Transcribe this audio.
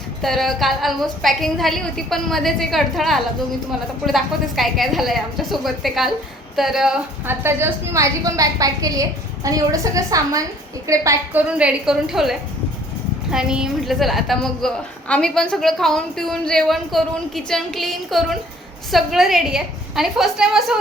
तर काल almost packing झाली होती, पण मध्येच एक अडथळा आला, जो मी तुम्हाला आता पुढे दाखवतेच काय काय झालं आहे आमच्यासोबत ते काल. तर आता जस्ट मी माझी पण बॅग पॅक केली आहे आणि एवढं सगळं सामान इकडे पॅक करून रेडी करून ठेवलं आहे. आणि म्हटलं चला आता मग आम्ही पण सगळं खाऊन पिऊन, जेवण करून, किचन क्लीन करून सगळं रेडी आहे. आणि फर्स्ट टाइम असं.